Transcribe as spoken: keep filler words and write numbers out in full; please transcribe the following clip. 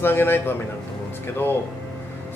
つなげないとダメになると思うんですけど。